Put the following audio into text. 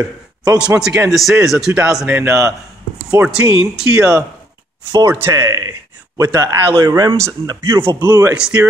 Folks, once again, this is a 2014 Kia Forte with the alloy rims and the beautiful blue exterior.